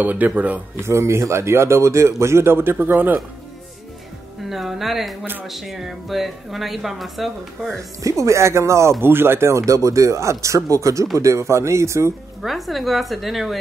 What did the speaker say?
Double dipper though. You feel me? Like, do y'all double dip? Was you a double dipper growing up? No, not when I was sharing, but when I eat by myself, of course. People be acting all bougie like they don't double dip. I triple, quadruple dip if I need to. Bronson to go out to dinner with.